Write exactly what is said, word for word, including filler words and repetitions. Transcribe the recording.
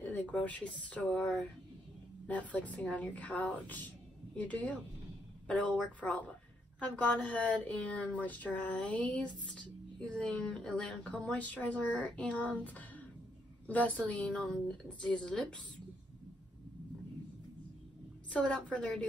The grocery store, Netflixing on your couch. You do you. But it will work for all of us. I've gone ahead and moisturized using a Lancome moisturizer and Vaseline on these lips. So without further ado,